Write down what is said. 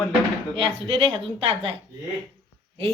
हे असू दे रे, अजून ताजा आहे.